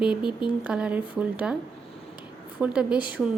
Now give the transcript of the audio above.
Baby pink কালারের ফুলটা বেশ সুন্দর।